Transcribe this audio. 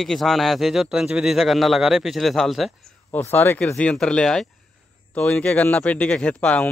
किसान ऐसे जो ट्रंच विधि से गन्ना लगा रहे पिछले साल से और सारे कृषि यंत्र ले आए, तो इनके गन्ना पेडी के खेत पर आया हूँ।